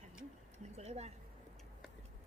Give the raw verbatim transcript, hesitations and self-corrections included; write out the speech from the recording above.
หนิงก็เลยว่า